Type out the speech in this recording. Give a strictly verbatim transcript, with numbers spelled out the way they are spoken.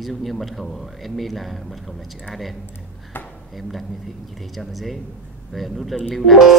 Ví dụ như mật khẩu admin là mật khẩu là chữ A đẹp, em đặt như thế, như thế cho nó dễ. Rồi nút lưu lại.